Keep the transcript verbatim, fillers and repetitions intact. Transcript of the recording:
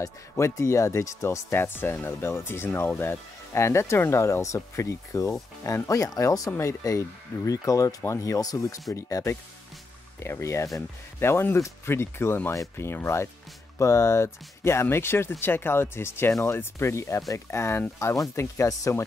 With the uh, digital stats and abilities and all that. And that turned out also pretty cool. And oh yeah, I also made a recolored one. He also looks pretty epic. There we have him. That one looks pretty cool in my opinion, right? But yeah, make sure to check out his channel. It's pretty epic. And I want to thank you guys so much.